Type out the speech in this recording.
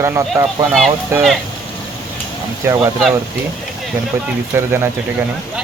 मित्रांनो, आता आपण आहोत आमच्या वज्रावरती गणपती विसर्जनाच्या ठिकाणी.